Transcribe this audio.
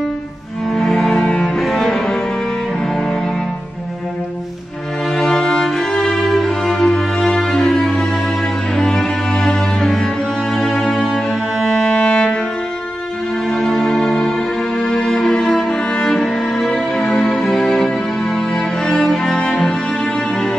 (no speech)